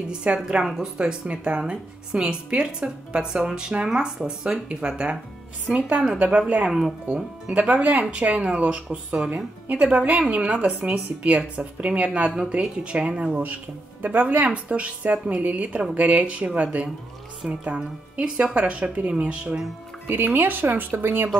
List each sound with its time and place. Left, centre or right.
0.1 s a woman's voice: centre
14.0 s a woman's voice: right
20.1 s speech: right